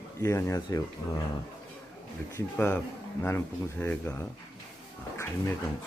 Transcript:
예, 안녕하세요. 우리 김밥 나눔 봉사회가 갈매동.